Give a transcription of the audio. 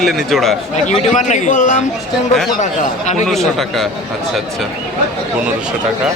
জোড়া? ইউটিউবার নাকি? বললাম 1500 টাকা। 1500 টাকা। আচ্ছা আচ্ছা, 1500 টাকা।